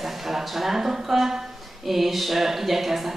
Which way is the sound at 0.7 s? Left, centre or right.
Centre.